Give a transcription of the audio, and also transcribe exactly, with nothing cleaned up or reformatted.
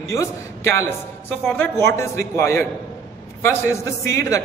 Induce callus. So for that, what is required? First is the seed that